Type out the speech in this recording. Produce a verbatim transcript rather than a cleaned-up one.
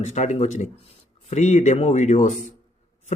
Starting వచ్చినాయి free demo videos.